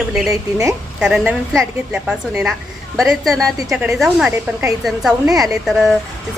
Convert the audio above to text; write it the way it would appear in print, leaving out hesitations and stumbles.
ठेवलेलं आहे तिने, कारण नवीन फ्लॅट घेतल्यापासून आहे ना बरेच जण तिच्याकडे जाऊन आले, पण काही जण जाऊन नाही आले. तर तिचं.